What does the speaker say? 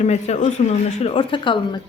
Metre uzunluğunda şöyle orta kalınlık.